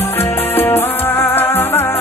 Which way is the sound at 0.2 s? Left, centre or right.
Left.